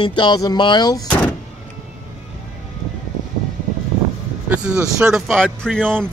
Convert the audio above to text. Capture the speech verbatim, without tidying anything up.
thousand miles. This is a certified pre-owned.